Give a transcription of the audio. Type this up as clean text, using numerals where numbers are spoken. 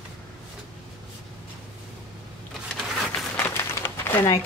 Then I